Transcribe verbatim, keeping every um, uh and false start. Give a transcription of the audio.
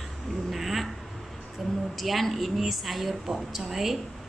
lunak. Kemudian ini sayur pokcoy.